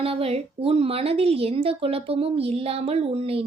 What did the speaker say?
உன் மனதில் எந்த குழப்பமும் இல்லாமல் உன்னை.